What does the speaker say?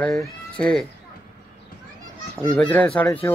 6:30 अभी बज रहे हैं 6:30।